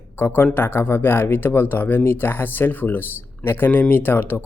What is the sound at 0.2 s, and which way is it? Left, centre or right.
Speech, left.